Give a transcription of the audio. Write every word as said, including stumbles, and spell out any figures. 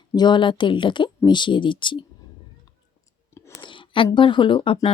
জল আর তেলটাকে মিশিয়ে দিচ্ছি। একবার হলেও আপনার।